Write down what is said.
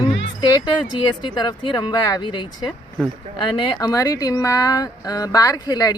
State GST તરફથી રમવા આવી રહી છે અને અમારી ટીમમાં 12 ખેલાડીઓ.